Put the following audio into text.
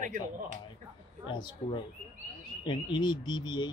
All-time high as growth. And any deviation.